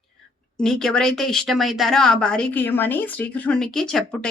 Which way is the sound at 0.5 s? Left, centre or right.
Centre.